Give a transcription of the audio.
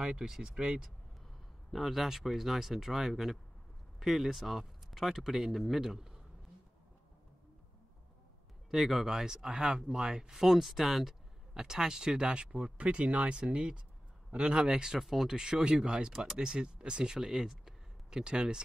Right, which is great. Now the dashboard is nice and dry. We're going to peel this off. Try to put it in the middle. There you go, guys. I have my phone stand attached to the dashboard, pretty nice and neat. I don't have extra phone to show you guys, but this is essentially it. You can turn this.